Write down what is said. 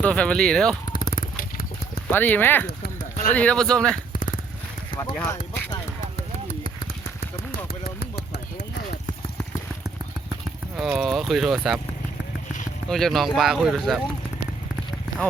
ตัวแฟมิลี่เร็ว มาดีไหม มาดีท่านผู้ชมนะ สวัสดีครับ แต่มึงบอกไปแล้วมึงบอกไปเพราะว่า อ๋อคุยโทรศัพท์ นอกจากน้องปลาคุยโทรศัพท์ เอา